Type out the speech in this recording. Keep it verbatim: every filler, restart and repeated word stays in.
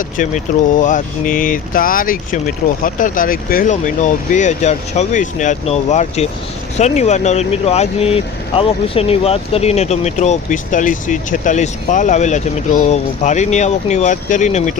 છે મિત્રો. આજની તારીખ છે મિત્રો સત્તર તારીખ, પહેલો મહિનો બે હજાર છવ્વીસને આજનો વાર છે શનિવારના રોજ. મિત્રો, આજની આવક વિશેની વાત કરીને તો મિત્રો, પિસ્તાલીસથી છેતાલીસ પાલ આવેલા છે. મિત્રો, ભારીની આવકની વાત કરીને મિત્રો.